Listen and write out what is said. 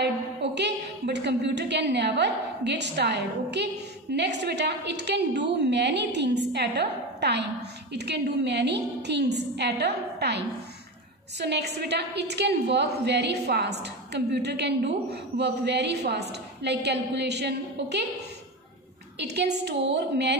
Okay, but computer can never get tired. Okay, next beta, it can do many things at a time. It can do many things at a time. So next beta, it can work very fast. Computer can do work very fast, like calculation. Okay, it can store many